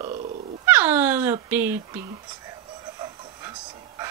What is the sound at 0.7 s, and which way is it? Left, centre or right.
Dog, centre.